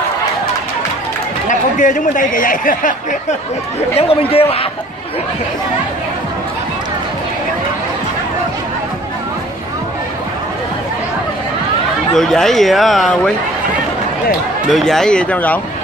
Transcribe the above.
Nằm con kia chúng bên đây kìa vậy. Giống con bên kia mà. Được giải gì á Quý? Được giải gì trong cậu?